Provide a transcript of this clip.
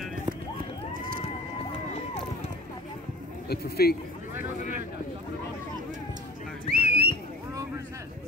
Look for feet.